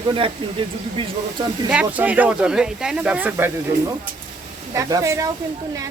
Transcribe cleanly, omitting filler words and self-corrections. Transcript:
এক প্রিন্টে যদি 20 বছর চান, 30 বছর চান, দেওয়া যাবে ব্যবসায়িক ভাইদের জন্য। ব্যবসায়ীরাও কিন্তু নেয়।